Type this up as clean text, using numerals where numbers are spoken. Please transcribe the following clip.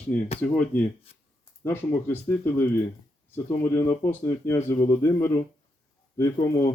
Сьогодні нашому хрестителеві, святому рівноапостолу князю Володимиру, до якому